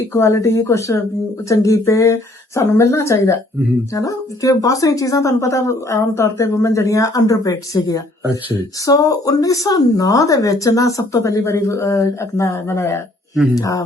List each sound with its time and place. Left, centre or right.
0.1 s a woman's voice: left
13.6 s a woman's voice: left